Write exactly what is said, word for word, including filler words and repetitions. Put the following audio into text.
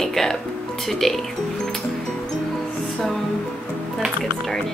Makeup today. So let's get started.